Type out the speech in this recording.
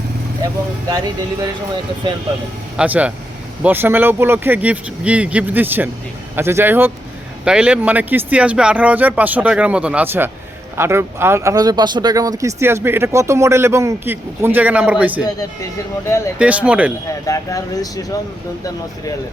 এবং গাড়ি ডেলিভারির সময় একটা ফ্যান পাবেন। আচ্ছা, বর্ষা মেলা উপলক্ষে গিফট গিফট দিচ্ছেন। জি। আচ্ছা, যাই হোক, তাইলে মানে কিস্তি আসবে 18,500 টাকার মতন। আচ্ছা, 18,500 টাকার মতো কিস্তি আসবে। এটা কত মডেল এবং কি কোন জায়গায় নাম্বার পাইছে? 2023-এর মডেল। 23 মডেল। হ্যাঁ, ঢাকার রেজিস্ট্রেশন, দন্তান্ন সিরিয়ালের।